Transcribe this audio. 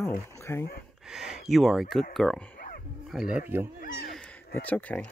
Okay. You are a good girl. I love you. It's okay.